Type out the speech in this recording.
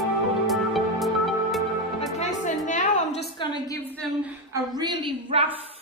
Okay, so now I'm just going to give them a really rough